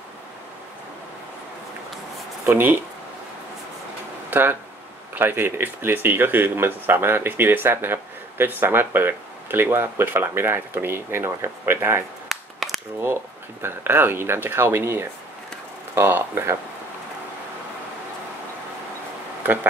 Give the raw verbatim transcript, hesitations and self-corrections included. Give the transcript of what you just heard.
ตัวนี้ ถ้าใครเคยเห็น Xperia C ก็คือมันสามารถ Xperia Z นะครับ ก็จะสามารถเปิดเขาเรียกว่าเปิดฝาหลังไม่ได้แต่ตัวนี้แน่นอนครับ เปิดได้ โรขึ้นมาอ้าวอย่างนี้น้ำจะเข้าไหมเนี่ย ก็นะครับ ก็